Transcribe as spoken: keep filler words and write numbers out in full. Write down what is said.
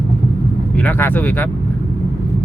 วีระคาร์เซอร์วิสครับ